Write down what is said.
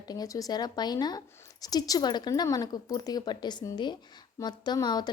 చూసారా, పైన స్టిచ్ పడకుండా మనకు పూర్తిగా పట్టేసింది మొత్తం అవతల.